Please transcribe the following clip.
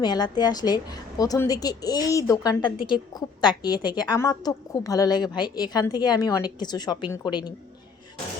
মেলাতে আসলে প্রথম দিকে এই দোকানটার দিকে খুব তাকিয়ে থেকে, আমার তো খুব ভালো লাগে ভাই, এখান থেকে আমি অনেক কিছু শপিং করে নিই।